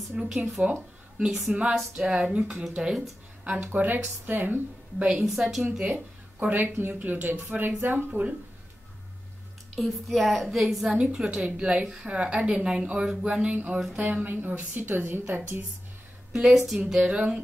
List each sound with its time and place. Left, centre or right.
0.1 s speech: centre
0.6 s a woman's voice: right
1.1 s a woman's voice: centre
3.6 s a woman's voice: right
5.1 s speech: centre
5.7 s a woman's voice: right
6.4 s a woman's voice: right
8.1 s a woman's voice: right
9.8 s a woman's voice: centre
10.9 s a woman's voice: centre
13.4 s a woman's voice: right
14.2 s a woman's voice: right
16.3 s speech: centre
17.0 s a woman's voice: right